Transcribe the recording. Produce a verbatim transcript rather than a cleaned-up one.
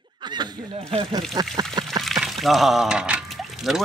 हाँ हाँ।